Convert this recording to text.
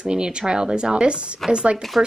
We need to try all these out. This is like the first